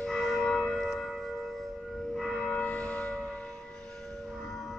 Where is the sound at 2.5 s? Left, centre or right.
Left.